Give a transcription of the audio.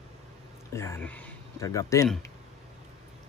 Yan, kagatin.